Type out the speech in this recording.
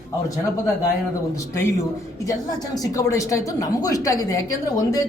ಅವ್ರ ಜನಪದ ಗಾಯನದ ಒಂದು ಸ್ಟೈಲು, ಇದೆಲ್ಲ ಚೆನ್ನಾಗಿ ಸಿಕ್ಕಾಪಟ್ಟೆ ಇಷ್ಟ ಆಯಿತು. ನಮಗೂ ಇಷ್ಟ ಆಗಿದೆ. ಯಾಕೆಂದರೆ ಒಂದೇ.